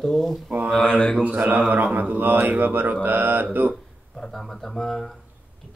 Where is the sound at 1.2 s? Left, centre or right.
Right.